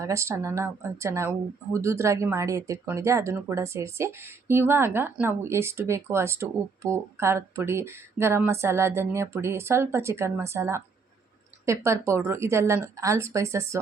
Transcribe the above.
ಆಗಷ್ಟು ಅನ್ನನ ಚೆನ್ನಾಗಿ ಉದುದ್ರಾಗಿ ಮಾಡಿ ಎತ್ತಿಟ್ಕೊಂಡಿದ್ದೆ, ಅದನ್ನು ಕೂಡ ಸೇರಿಸಿ. ಇವಾಗ ನಾವು ಎಷ್ಟು ಬೇಕೋ ಅಷ್ಟು ಉಪ್ಪು, ಖಾರದ ಪುಡಿ, ಗರಂ ಮಸಾಲ, ಧನಿಯಾ ಪುಡಿ, ಸ್ವಲ್ಪ chicken masala, pepper powder, ಇದೆಲ್ಲ ಆಲ್ ಸ್ಪೈಸಸ್ಸು.